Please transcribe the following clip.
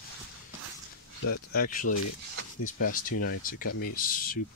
That actually, these past two nights, it got me super